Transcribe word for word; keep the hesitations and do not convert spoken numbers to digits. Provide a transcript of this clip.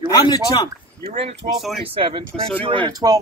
I'm the champ. You ran a twelve twenty-seven. Prince, you ran a twelve.